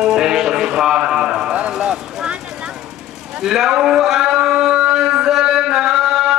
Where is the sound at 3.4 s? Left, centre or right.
Centre.